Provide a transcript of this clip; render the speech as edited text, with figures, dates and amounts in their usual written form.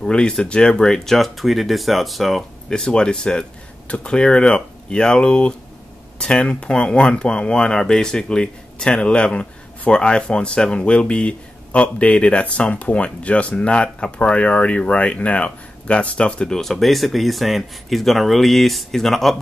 Release the jailbreak, just tweeted this out. So this is what it said. To clear it up, Yalu 10.1.1 or basically 10.11 for iPhone 7 will be updated at some point, just not a priority right now. Got stuff to do. So basically he's saying he's gonna